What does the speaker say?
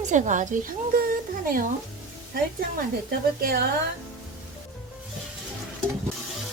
냄새가 아주 향긋하네요. 살짝만 데쳐볼게요.